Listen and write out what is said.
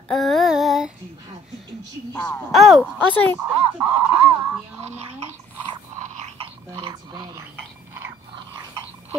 Oh, also. But it's ready.